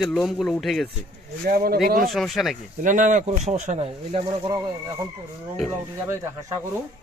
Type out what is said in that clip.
যে লোমগুলো উঠে গেছে, এটা কোনো সমস্যা নাকি? এটা না না, কোনো সমস্যা নাই। এটা মনে করো এখন লোমগুলো উঠে যাবে, এটা হাসা গরু।